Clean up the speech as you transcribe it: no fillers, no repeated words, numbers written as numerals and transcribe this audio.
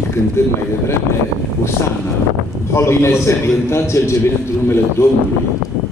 Cântând mai devreme, Osana, binecuvântat cel ce vine într numele Domnului.